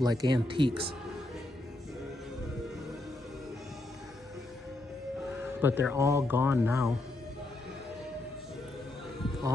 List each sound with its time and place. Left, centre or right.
0.0 s speech: centre
5.6 s speech: centre